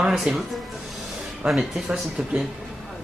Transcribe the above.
Même assez vite. Ouais, mais tais-toi s'il te plaît.